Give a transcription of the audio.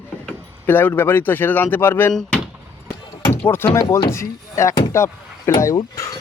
Plywood ব্যবহৃত হয় সেটা জানতে পারবেন। প্রথমে বলছি একটা প্লাইউড।